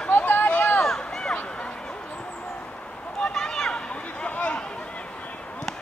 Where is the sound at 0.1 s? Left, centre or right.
Left.